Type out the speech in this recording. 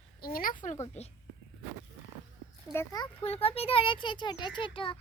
এখানে ফুলকপি, দেখো ফুলকপি ধরেছে ছোট ছোট।